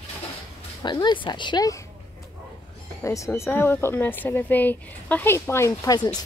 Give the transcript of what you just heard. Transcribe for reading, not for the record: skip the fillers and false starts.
Quite nice actually. Those ones there, we've got them there, C'est la vie. I hate buying presents.